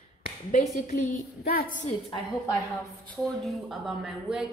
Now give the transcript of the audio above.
Basically, that's it. I hope I have told you about my work.